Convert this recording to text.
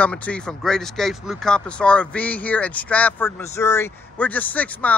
Coming to you from Great Escapes Blue Compass RV here in Stratford, Missouri. We're just 6 miles.